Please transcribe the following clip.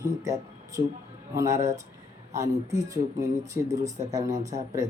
त्यात चूक होणारच आणि ती चूक मी निश्चित दुरुस्त करण्याचा प्रयत्न.